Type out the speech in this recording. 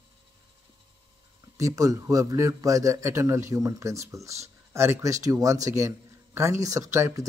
People who have lived by the eternal human principles. I request you once again, kindly subscribe to